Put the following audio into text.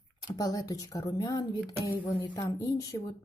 Палеточка румян від Avon, і там інші от.